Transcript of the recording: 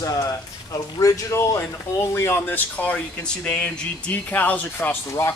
Original and only on this car. You can see the AMG decals across the rocker.